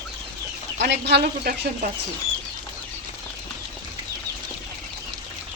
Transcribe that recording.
অনেক ভালো প্রোটেকশন পাচ্ছি।